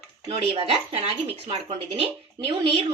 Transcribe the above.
ನೋಡಿ, ಇವಾಗ ಚೆನ್ನಾಗಿ ಮಿಕ್ಸ್ ಮಾಡ್ಕೊಂಡಿದ್ದೀನಿ. ನೀವು ನೀರು.